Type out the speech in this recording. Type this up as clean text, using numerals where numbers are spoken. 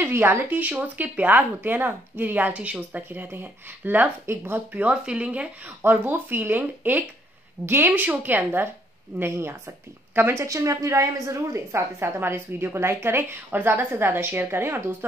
Reality shows के प्यार होते हैं ना, ये रियलिटी शोज तक ही रहते हैं। लव एक बहुत प्योर फीलिंग है और वो फीलिंग एक गेम शो के अंदर नहीं आ सकती। कमेंट सेक्शन में अपनी राय हमें जरूर दें, साथ ही साथ हमारे इस वीडियो को लाइक करें और ज्यादा से ज्यादा शेयर करें। और दोस्तों।